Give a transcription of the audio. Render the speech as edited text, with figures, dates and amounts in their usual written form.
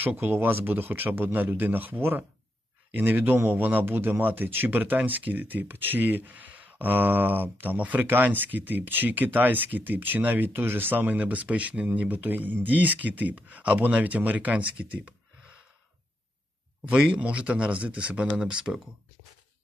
Якщо коло вас буде хоча б одна людина хвора, і невідомо, вона буде мати чи британський тип, чи там африканський тип, чи китайський тип, чи навіть той же самий небезпечний нібито індійський тип, або навіть американський тип, ви можете наразити себе на небезпеку.